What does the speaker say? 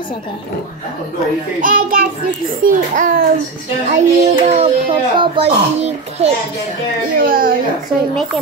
It's okay. And guys, you see a little purple, but you can't, you make it.